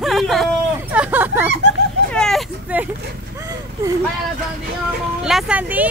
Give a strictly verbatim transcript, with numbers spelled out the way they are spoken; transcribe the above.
Este. Vaya la sandía, amor. La sandía.